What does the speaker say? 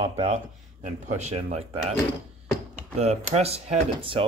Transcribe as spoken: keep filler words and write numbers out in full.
Pop out and push in like that. The press head itself.